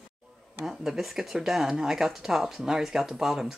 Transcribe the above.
Well, the biscuits are done. I got the tops and Larry's got the bottoms.